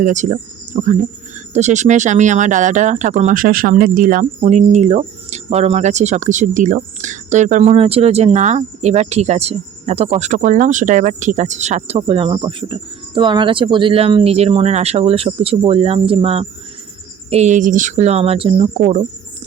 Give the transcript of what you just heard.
গেছিলো ওখানে। তো শেষমেশ আমি আমার ডালাটা ঠাকুরমশাইয়ের সামনে দিলাম, উনি নিল, বড় মার কাছে সব কিছু দিল। তো এরপর মনে হচ্ছিলো যে না, এবার ঠিক আছে, এত কষ্ট করলাম সেটা এবার ঠিক আছে, সার্থক হলো আমার কষ্টটা। তো বড়মার কাছে পুজো দিলাম, নিজের মনের আশাগুলো সব কিছু বললাম যে মা এই এই জিনিসগুলো আমার জন্য করো।